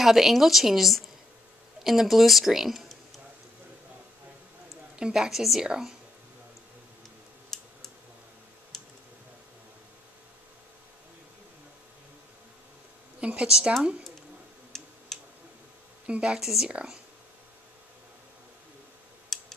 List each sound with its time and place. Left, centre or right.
0.0 s speech: centre
4.9 s a woman's voice: centre
7.5 s a sound: centre
8.7 s clicking: centre
13.2 s a woman's voice: right
13.5 s a woman's voice: centre
14.7 s tick-tock: centre
15.1 s tick: centre
16.1 s speech: right
16.3 s a woman's voice: centre
19.3 s tick-tock: centre